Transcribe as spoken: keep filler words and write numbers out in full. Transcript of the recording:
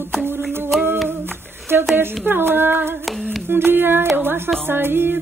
Futuro no outro, eu deixo pra lá. Um dia eu acho a saída.